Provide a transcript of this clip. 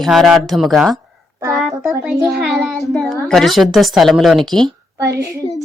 పరిహారార్థముగా పాప పరిహారార్థముగా పరిశుద్ధ స్థలములోనికి. పరిశుద్ధ.